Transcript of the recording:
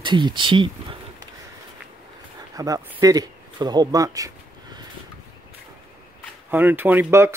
To you cheap. How about 50 for the whole bunch? 120 bucks.